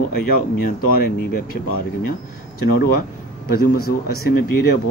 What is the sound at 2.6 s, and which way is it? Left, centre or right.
Speech, left.